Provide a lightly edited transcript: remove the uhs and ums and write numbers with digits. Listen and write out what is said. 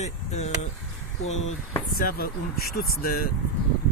O țeavă, un ștuț de